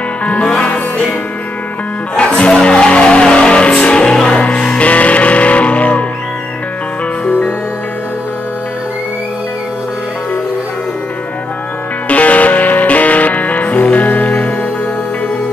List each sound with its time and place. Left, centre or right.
0.2 s music: left
2.1 s music: left
12.1 s music: left